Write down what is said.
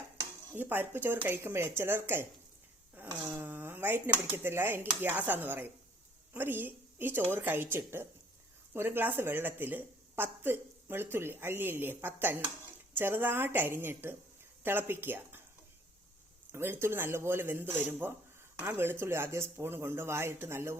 ഈ പരിപ്പ് ചോറ് കഴിക്കുമ്പോഴേ ചിലർക്ക് വയറ്റിന് പിടിക്കത്തില്ല, എനിക്ക് ഗ്യാസാന്ന് പറയും. അവർ ഈ ചോറ് കഴിച്ചിട്ട് ഒരു ഗ്ലാസ് വെള്ളത്തിൽ 10 വെളുത്തുള്ളി അല്ലിയില്ലേ, 10 എണ്ണം ചെറുതായിട്ട് അരിഞ്ഞിട്ട് തിളപ്പിക്കുക. വെളുത്തുള്ളി നല്ലപോലെ വെന്ത് വരുമ്പോൾ ആ വെളുത്തുള്ളി ആദ്യം സ്പൂൺ കൊണ്ട് വായിട്ട് നല്ലപോലെ.